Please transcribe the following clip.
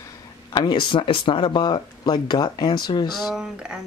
I mean, it's not about like got answers. Wrong.